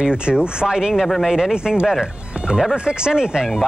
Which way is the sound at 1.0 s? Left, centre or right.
Centre.